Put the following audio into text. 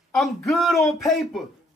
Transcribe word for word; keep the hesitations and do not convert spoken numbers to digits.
I'm good on paper.